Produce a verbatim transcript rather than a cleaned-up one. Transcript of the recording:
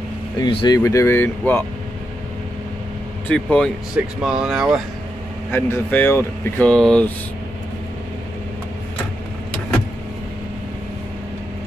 You can see we're doing what, two point six mile an hour heading to the field because